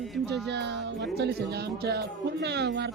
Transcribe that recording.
तुमच्या ज्या वाटचालीस आहे, आमच्या पूर्ण.